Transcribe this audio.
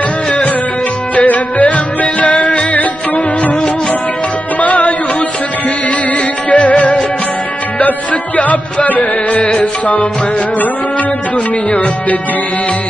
تیݙے ملݨ توں مایوس تھی کے، ݙس کیا کریساں میں دنیا تے جی۔